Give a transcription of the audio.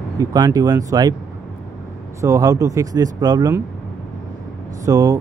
You can't even swipe. So how to fix this problem? So